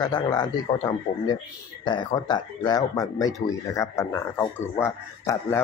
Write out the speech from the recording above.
กระทั่งร้านที่เขาทำผมเนี่ย แต่เขาตัดแล้วมันไม่ทุยนะครับ ปัญหาเขาคือว่าตัดแล้ว